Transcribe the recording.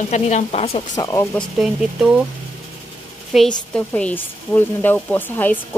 Ang kanilang pasok sa August 22, face to face. Full na daw po sa high school.